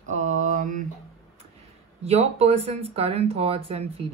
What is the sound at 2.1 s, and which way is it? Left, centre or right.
Speech, right.